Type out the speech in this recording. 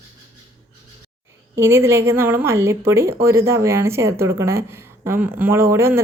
ഇനി ഇതിലേക്ക് നമ്മൾ മല്ലിപ്പൊടി ഒരു തവയാണ് ചേർത്ത് കൊടുക്കണത്. മുളക് പൊടി 1.5.